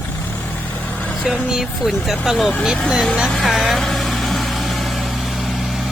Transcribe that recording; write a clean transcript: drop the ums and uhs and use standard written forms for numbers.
ช่วงนี้ฝุ่นจะตลบนิดนึงนะคะ